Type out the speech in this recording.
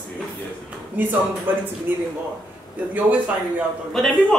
Need somebody to believe in, but you always find a way out of it. But then people.